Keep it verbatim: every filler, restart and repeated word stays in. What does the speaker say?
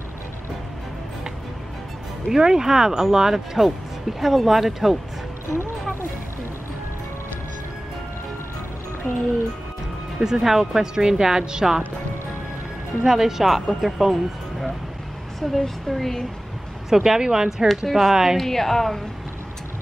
You already have a lot of totes. We have a lot of totes. I only have like two. It's pretty. This is how equestrian dads shop. This is how they shop with their phones. Yeah. So there's three. So Gabby wants her to buy. there's Three, um,